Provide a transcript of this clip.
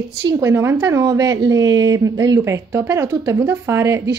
5,99 il lupetto, però tutto è venuto a fare